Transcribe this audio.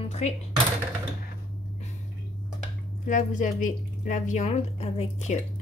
Montrer. Là, vous avez la viande avec.